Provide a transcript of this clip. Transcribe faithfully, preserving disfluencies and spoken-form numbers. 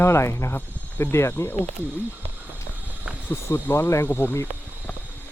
ท่าไหร่นะครับ แต่แดดนี่โอ้โห สุดๆ ร้อนแรงกว่าผมอีก